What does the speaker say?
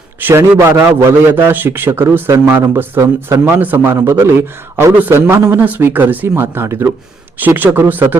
ಶನಿವಾರ ವಲಯದ ಶಿಕ್ಷಕರು ಸನ್ಮಾನ ಸಮಾರಂಭದಲ್ಲಿ ಅವರು ಸನ್ಮಾನವನ್ನು ಸ್ವೀಕರಿಸಿ ಮಾತನಾಡಿದರು. ಶಿಕ್ಷಕರು ಸತತ.